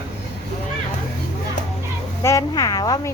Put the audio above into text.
เดินหาว่ามี